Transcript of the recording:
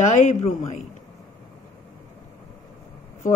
Dibromide. For